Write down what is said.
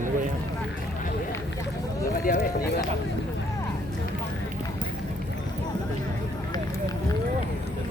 เหลือเดียวเว้ยดีแล้ว